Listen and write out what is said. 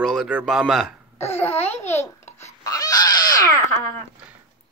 Roll it, Dirt Mama.